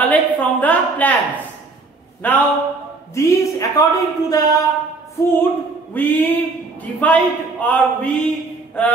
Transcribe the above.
Collect from the plants. Now these, according to the food, we divide or we